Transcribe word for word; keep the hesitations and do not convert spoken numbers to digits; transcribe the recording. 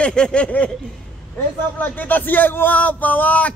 Esa flaquita sí es guapa, va.